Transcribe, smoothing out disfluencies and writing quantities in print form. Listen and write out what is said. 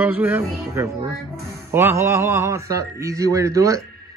Colors we have? Okay, four. Hold on, hold on, hold on, hold on. It's not easy way to do it.